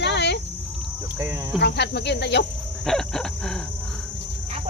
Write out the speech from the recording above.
Đó đi. Còn thịt mà kêu người ta dục.